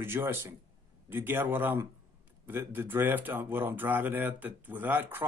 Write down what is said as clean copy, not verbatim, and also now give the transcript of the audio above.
Rejoicing. Do you get what I'm, the drift, what I'm driving at? That without Christ,